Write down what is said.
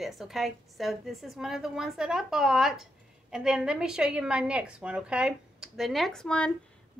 This, okay? So this is one of the ones that I bought. And then let me show you my next one, okay? The next one.